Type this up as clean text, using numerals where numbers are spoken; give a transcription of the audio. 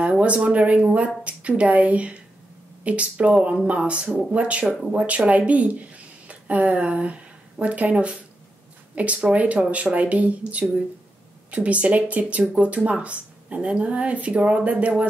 I was wondering what could I explore on Mars? What shall I be? What kind of explorator shall I be to be selected to go to Mars? And then I figured out that there was